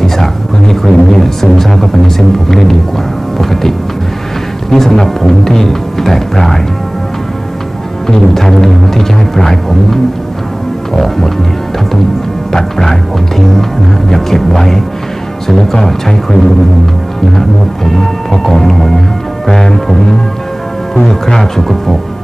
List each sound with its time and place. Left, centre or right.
0.0 s music: centre
3.3 s speech: centre
8.1 s speech: centre
11.0 s speech: centre
12.5 s speech: centre
17.8 s speech: centre